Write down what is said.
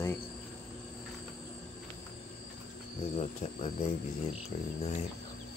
We're gonna tuck my babies in for the night.